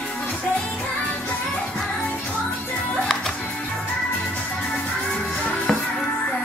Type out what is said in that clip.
가까이 갈래. I want to.